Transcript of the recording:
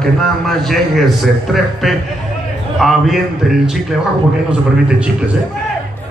Que nada más llegue, se trepe, aviente el chicle abajo, porque ahí no se permiten chicles, ¿eh?